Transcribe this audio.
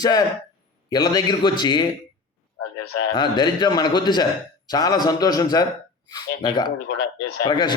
Sir, ఇళ్ళ దగ్గరికి వచ్చి. అదే సార్. దరిద్రం మనకొద్దు సార్. చాలా సంతోషం సార్. నాకు నేను చెప్పేది కూడా అదే సార్. ప్రకాష్.